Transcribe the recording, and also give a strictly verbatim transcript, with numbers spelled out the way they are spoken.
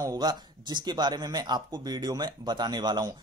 होगा, जिसके बारे में मैं आपको वीडियो में बताने वाला हूं।